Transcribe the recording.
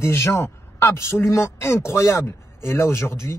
Des gens absolument incroyables. Et là, aujourd'hui,